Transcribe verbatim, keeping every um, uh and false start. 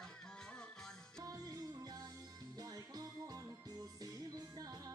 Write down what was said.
ขอก่อน ยิ่งใหญ่ไหวขอพรปู่ศรีมุกดา